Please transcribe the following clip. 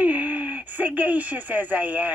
Sagacious as I